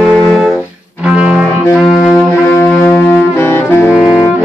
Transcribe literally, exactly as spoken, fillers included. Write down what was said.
(no speech)